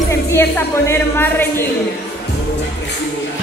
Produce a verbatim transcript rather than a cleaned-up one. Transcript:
Se empieza a poner más reñido.